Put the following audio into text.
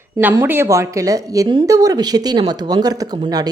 நம்முடைய வாழ்க்கையில் எந்த ஒரு விஷயத்தையும் நம்ம துவங்கிறதுக்கு முன்னாடி.